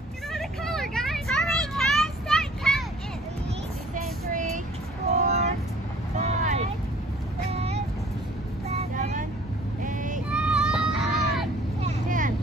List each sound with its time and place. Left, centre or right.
0.3 s vehicle: centre
3.9 s child singing: right
5.2 s vehicle: right
10.3 s vehicle: centre
11.8 s vehicle: right